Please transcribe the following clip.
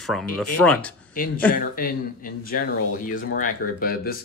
From the front. In general, he is more accurate, but this